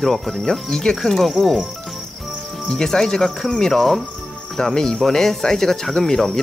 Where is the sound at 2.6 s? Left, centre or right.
Centre.